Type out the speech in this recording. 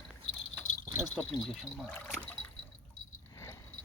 150 ma.